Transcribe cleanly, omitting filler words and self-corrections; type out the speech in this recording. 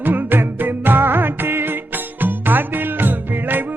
ஒன்றென்று நாட்டி அதில் விளைவு.